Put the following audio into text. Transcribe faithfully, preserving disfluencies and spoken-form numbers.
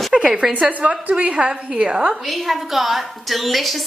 Okay, Princess, what do we have here? We have got delicious